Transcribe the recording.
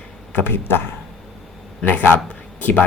กระพริบตา นะครับคิบา